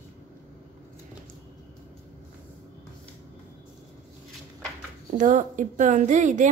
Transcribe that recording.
இதோ இப்போ வந்து இதே.